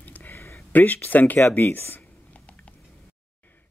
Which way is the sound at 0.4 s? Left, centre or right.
Left.